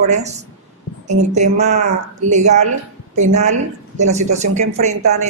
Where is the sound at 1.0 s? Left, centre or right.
Centre.